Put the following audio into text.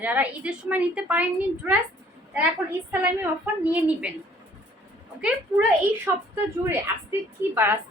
যারা ঈদের সময় নিতে পারেননি ড্রেস, তারা এখন ঈদ সালামি অফার নিয়ে নেবেন। ওকে, পুরো এই সপ্তাহ জুড়ে, আজকে কি বার?